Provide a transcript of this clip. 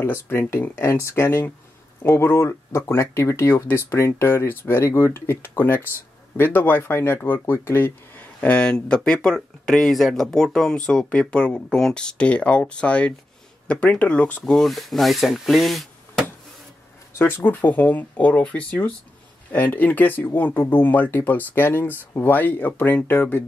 Wireless printing and scanning. Overall, the connectivity of this printer is very good. It connects with the Wi-Fi network quickly, and the paper tray is at the bottom, so paper don't stay outside. The printer looks good, nice and clean. So it's good for home or office use. And in case you want to do multiple scannings, buy a printer with